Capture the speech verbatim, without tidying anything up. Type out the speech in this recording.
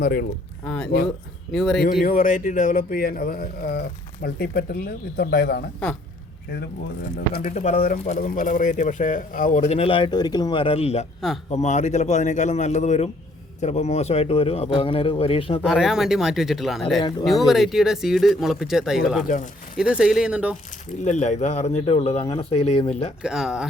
അറിയുള്ളൂ. ആ, new new variety. New variety develop ചെയ്യാൻ അത് മൾട്ടി പെറ്റലിൽ വിത്തുണ്ടായതാണ്. ആ. പക്ഷേ ഇതിൽ കണ്ടിട്ട് പലതരം പലതും പല വെറൈറ്റി, പക്ഷേ ആ ഒറിജിനലായിട്ട് ഒരിക്കലും വരാറില്ല. ആ. അപ്പോൾ മാറി ചിലപ്പോൾ അതിനേക്കാളും നല്ലത് വരും, ചിലപ്പോൾ മോശമായിട്ട് വരും. അപ്പോൾ അങ്ങനെ ഒരു പരീക്ഷണത്തെ അറിയാൻ വേണ്ടി മാറ്റി വെച്ചിട്ടുള്ളതാണ് അല്ലേ? ന്യൂ വെറൈറ്റിയുടെ സീഡ് മുളപ്പിച്ച തൈകളാണ്. മുളപ്പിച്ചാണ്. ഇത് സെയിൽ ചെയ്യുന്നുണ്ടോ? ഇല്ലല്ല, ഇത് അറിഞ്ഞിട്ടേ ഉള്ളത്, അങ്ങനെ സെയിൽ ചെയ്യുന്നില്ല. ആ.